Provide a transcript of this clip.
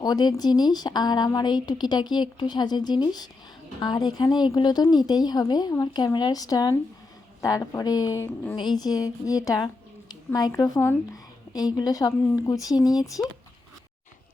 ওদের জিনিস আর আমার এই টুকিটাকি একটু সাজের জিনিস। আর এখানে এগুলো তো নিতেই হবে, আমার ক্যামেরার স্ট্যান্ড, তারপরে এই যে ইয়েটা মাইক্রোফোন, এইগুলো সব গুছিয়ে নিয়েছি।